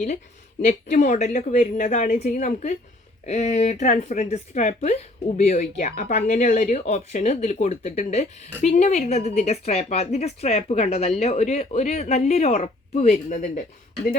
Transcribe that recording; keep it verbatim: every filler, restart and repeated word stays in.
Net മോഡലിലൊക്കെ വരുന്നതാണ് വെച്ചെങ്കിൽ നമുക്ക് ട്രാൻസ്പെറൻറ്റ് സ്ട്രാപ്പ് ഉപയോഗിക്കുക. അപ്പം അങ്ങനെയുള്ളൊരു ഓപ്ഷൻ ഇതിൽ കൊടുത്തിട്ടുണ്ട്. പിന്നെ വരുന്നത് ഇതിന്റെ സ്ട്രാപ്പാണ്. ഇതിന്റെ സ്ട്രാപ്പ് കണ്ടോ, നല്ല ഒരു ഒരു നല്ലൊരു ഉറപ്പ് വരുന്നതുണ്ട് ഇതിന്റെ.